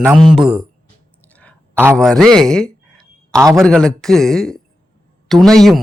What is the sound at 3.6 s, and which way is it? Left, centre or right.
A man's voice, centre.